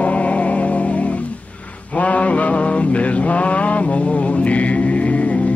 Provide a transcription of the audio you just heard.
Harlem is harmony.